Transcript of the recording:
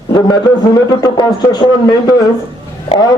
যে matters related to construction and maintenance of